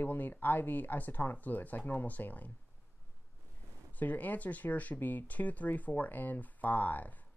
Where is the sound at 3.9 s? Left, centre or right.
Left.